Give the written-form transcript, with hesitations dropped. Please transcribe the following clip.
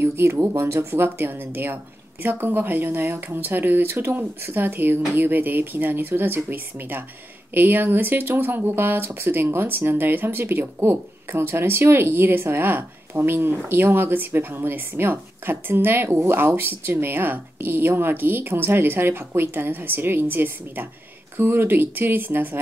6위로 먼저 부각되었는데요. 이 사건과 관련하여 경찰의 초동 수사 대응 미흡에 대해 비난이 쏟아지고 있습니다. A양의 실종 선고가 접수된 건 지난달 30일이었고 경찰은 10월 2일에서야 범인 이영학의 집을 방문했으며 같은 날 오후 9시쯤에야 이 이영학이 경찰 내사를 받고 있다는 사실을 인지했습니다. 그 후로도 이틀이 지나서야